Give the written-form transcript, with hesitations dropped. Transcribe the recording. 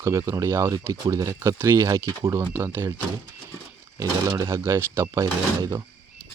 ಬೇಕು ನೋಡಿ ಯಾವ ರೀತಿ ಕೂಡಿದ್ದಾರೆ, ಕತ್ರಿ ಹಾಕಿ ಕೂಡುವಂತ ಅಂತ ಹೇಳ್ತೀವಿ. ಇದೆಲ್ಲ ನೋಡಿ ಹಗ್ಗ ಎಷ್ಟು ದಪ್ಪ ಇದೆ ಎಲ್ಲ ಇದು.